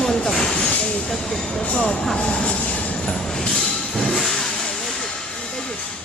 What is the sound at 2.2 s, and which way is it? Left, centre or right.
Speech, left.